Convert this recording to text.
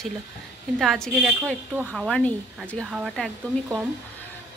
ছিল, কিন্তু আজকে দেখো একটু হাওয়া নেই, আজকে হাওয়াটা একদমই কম।